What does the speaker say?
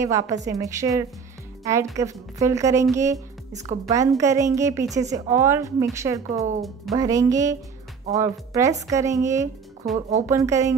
वापस से mixture add fill करेंगे, इसको बंद करेंगे, पीछे से और मिक्सचर को भरेंगे और प्रेस करेंगे, ओपन करेंगे।